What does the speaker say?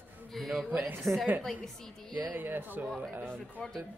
You know, it just sound like the CD. Yeah. So it was recorded.